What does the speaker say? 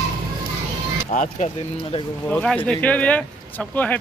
आज का दिन मेरे को बहुत तो गाइस देखिए ये सबको।